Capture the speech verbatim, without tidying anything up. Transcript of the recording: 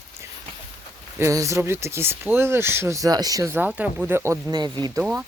Е, Зроблю такий спойлер, що, за, що завтра буде одне відео.